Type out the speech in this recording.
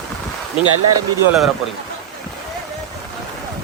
நீங்கள் எல்லாரும் வீடியோவில் வர போறீங்க.